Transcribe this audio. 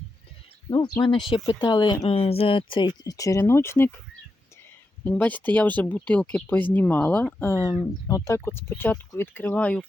Ну, в мене ще питали за цей череночник. Бачите, я вже бутилки познімала. Отак от спочатку відкриваю.